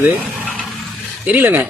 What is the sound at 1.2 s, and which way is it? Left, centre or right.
Speech, right.